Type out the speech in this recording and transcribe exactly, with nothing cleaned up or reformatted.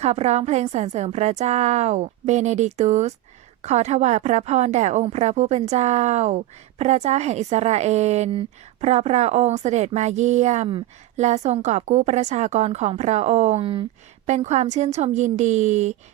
ขับร้องเพลงสรรเสริญพระเจ้า เบเนดิกตุส ขอถวายพระพรแด่องค์พระผู้เป็นเจ้า พระเจ้าแห่งอิสราเอล เพราะพระองค์เสด็จมาเยี่ยม และทรงกอบกู้ประชากรของพระองค์ เป็นความชื่นชมยินดี